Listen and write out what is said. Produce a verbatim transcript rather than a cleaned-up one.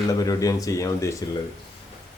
ഉള്ള പരിപാടിയാണ് ചെയ്യാൻ ഉദ്ദേശിച്ചിട്ടുള്ളത്.